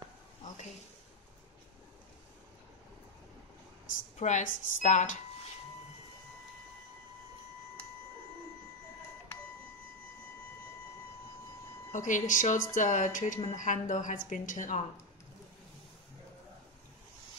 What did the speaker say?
Okay. Press start. Okay, it shows the treatment handle has been turned on.